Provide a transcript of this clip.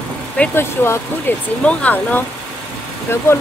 Peb tuaj xyuas khub niam txiv Hmoob Hawm no, nkawd muaj